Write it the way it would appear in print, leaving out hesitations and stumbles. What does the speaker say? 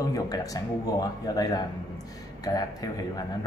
Ứng dụng cài đặt sẵn Google, do đây là cài đặt theo hệ điều hành Android.